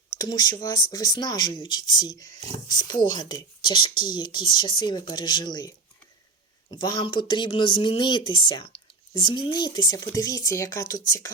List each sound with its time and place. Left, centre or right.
0.1 s speech: centre